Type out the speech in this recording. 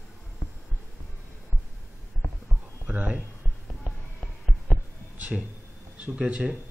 વપરાય છે. શું કહે છે?